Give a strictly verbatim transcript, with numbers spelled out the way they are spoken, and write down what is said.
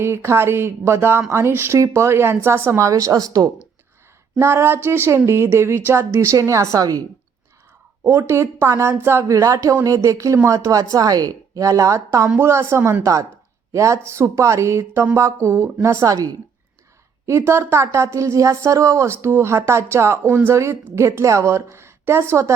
खारीक, बदाम आणि श्रीफळ यांचा समावेश असतो. नारळाची शेंडी देवीच्या दिशेने असावी. ओटीत पानांचा विडा ठेवणे देखील महत्त्वाचं आहे. याला तांबूळ असं म्हणतात. यात सुपारी, तंबाखू नसावी. इतर ताटातील ह्या सर्व वस्तू हाताच्या ओंजळीत घेतल्यावर त्या स्वतः.